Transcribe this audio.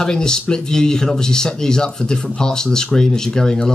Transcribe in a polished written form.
Having this split view, you can obviously set these up for different parts of the screen as you're going along.